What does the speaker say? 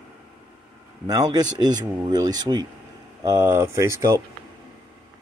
Malgus is really sweet. Face sculpt.